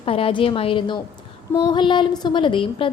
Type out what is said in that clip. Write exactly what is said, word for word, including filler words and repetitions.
പരാജയമായിരുന്നു. മോഹൻലാലും സുമലതയും.